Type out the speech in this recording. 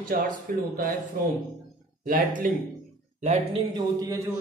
Charge feel होता है from lightning. Lightning जो होती है, जो।